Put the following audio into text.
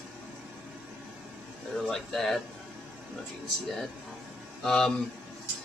They're like that. I don't know if you can see that.